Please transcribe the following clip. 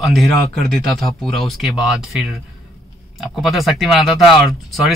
अंधेरा कर देता था पूरा। उसके बाद फिर आपको पता है शक्तिमान आता था, और सॉरी।